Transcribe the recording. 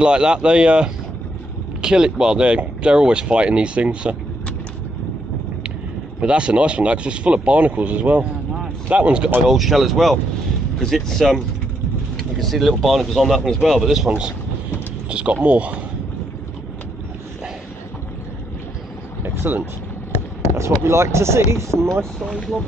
Like that, they kill it. Well, they're always fighting these things. So. But that's a nice one, because it's full of barnacles as well. Yeah, nice. That one's got an old shell as well, because it's you can see the little barnacles on that one as well. But this one's just got more. Excellent. That's what we like to see. Some nice sized lobsters.